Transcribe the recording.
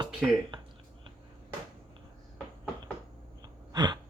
오케이.